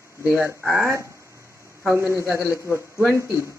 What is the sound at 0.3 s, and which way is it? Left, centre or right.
Speech, right.